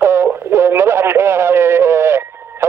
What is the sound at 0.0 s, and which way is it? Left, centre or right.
Radio, right.